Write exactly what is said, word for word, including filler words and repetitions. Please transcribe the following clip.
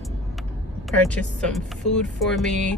Purchased some food for me.